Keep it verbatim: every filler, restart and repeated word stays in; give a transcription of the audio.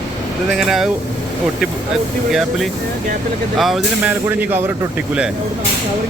ഇതെങ്ങനെ ഒട്ടി ഗ്യാപ്പിൽ? ഗ്യാപ്പിലൊക്കെ. ആ, ഇതിന് മേലെ കൂടെ ഇനി കവറിട്ട് ഒട്ടിക്കൂലേ? കവറിങ്.